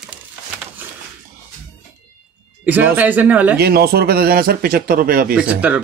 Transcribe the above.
इसका प्राइस रहने वाला है? ये 900 रुपये दर्जन है सर, 75 रुपये का पीस है। 75।